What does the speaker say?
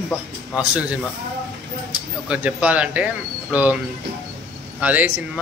మస్తు ఉంది సినిమా. ఒకటి చెప్పాలంటే ఇప్పుడు అదే సినిమా.